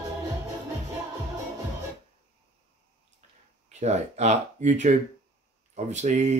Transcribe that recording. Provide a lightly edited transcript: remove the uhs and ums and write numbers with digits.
Okay, YouTube, obviously.